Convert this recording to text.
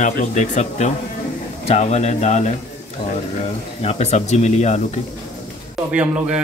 आप लोग देख सकते हो चावल है, दाल है और यहाँ पे सब्जी मिली है आलू की। तो अभी हम लोग हैं।